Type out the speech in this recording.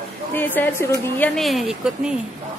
Nih saya suruh dia nih ikut nih.